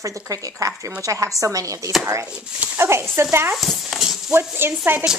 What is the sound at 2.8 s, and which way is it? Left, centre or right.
Speech, right.